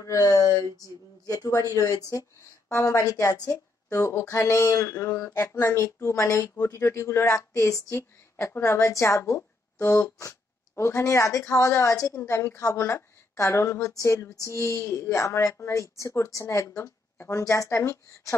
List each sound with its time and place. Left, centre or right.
0.0 s a woman's voice: left
3.9 s a woman's voice: left